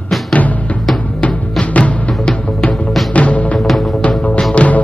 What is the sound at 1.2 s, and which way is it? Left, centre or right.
Music, left.